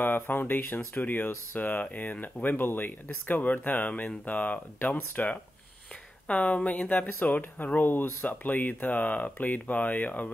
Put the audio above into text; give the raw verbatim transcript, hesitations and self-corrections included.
Foundation Studios uh, in Wembley discovered them in the dumpster. Um, in the episode, Rose, played uh, played by uh,